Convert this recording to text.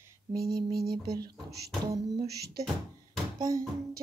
Mini mini bir qush donmuştu.